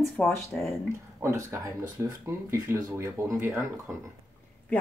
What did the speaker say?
Vorstellen. Und das Geheimnis lüften, wie viele Sojabohnen wir ernten konnten. Wir